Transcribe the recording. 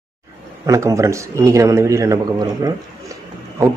வணக்கம் ஃப்ரெண்ட்ஸ், இன்றைக்கி நம்ம இந்த வீடியோவில் என்ன பார்க்க போகிறோம்னா, அவுட்.